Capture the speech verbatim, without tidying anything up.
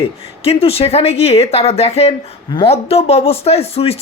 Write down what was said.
কিন্তু সেখানে গিয়ে তারা দেখেন মদ্যপ অবস্থায় সুইচ।